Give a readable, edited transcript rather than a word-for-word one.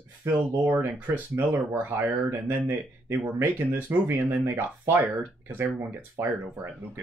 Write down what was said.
Phil Lord and Chris Miller were hired, and then they were making this movie, and then they got fired, because everyone gets fired over at